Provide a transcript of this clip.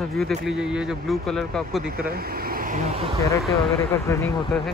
View देख लीजिए, ये जो ब्लू कलर का आपको दिख रहा है, यहाँ पे कैरेटे वगैरह का ट्रेनिंग होता है।